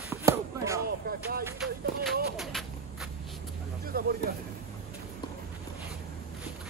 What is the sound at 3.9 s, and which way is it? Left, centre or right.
Speech, right.